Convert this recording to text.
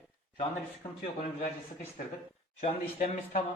Şu anda bir sıkıntı yok. Onu güzelce sıkıştırdık. Şu anda işlemimiz tamam.